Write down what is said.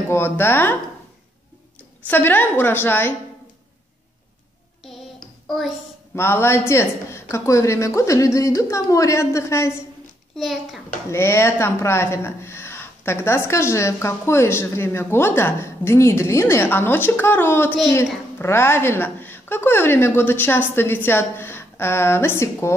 Года собираем урожай? Осень. Молодец. Какое время года люди идут на море отдыхать? Летом. Летом, правильно. Тогда скажи, в какое же время года дни длинные, а ночи короткие? Летом. Правильно. В какое время года часто летят насекомые?